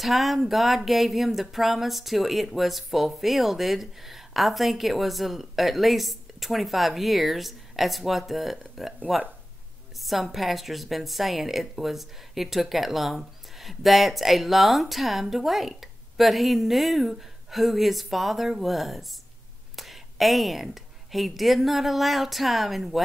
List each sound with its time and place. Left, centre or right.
0.0 s a woman's voice: centre
9.9 s a woman's voice: centre